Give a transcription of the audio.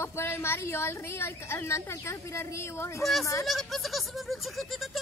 Por el mar y yo al río, el Nante alcanza para ir al río y vos en el mar. Pues sí, lo que pasa es que somos bien chiquititos.